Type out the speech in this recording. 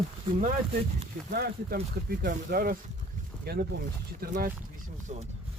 17, 16 там з копійками. Зараз, я не пам'ятаю, чи 14 800.